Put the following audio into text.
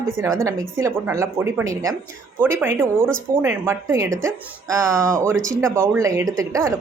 பிசினை வந்து நான் மிக்சியில் போட்டு நல்லா பொடி பண்ணிடுங்க. பொடி பண்ணிவிட்டு ஒரு ஸ்பூன் மட்டும் எடுத்து ஒரு சின்ன பவுலில் எடுத்துக்கிட்டு அதில்.